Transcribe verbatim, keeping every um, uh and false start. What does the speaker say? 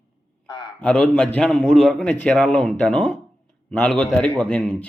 ఆ రోజు మధ్యాహ్నం మూడు వరకు నేను చీరాల్లో ఉంటాను, నాలుగో తారీఖు ఉదయం నుంచి.